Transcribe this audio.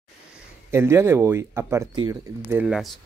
El día de hoy, a partir de las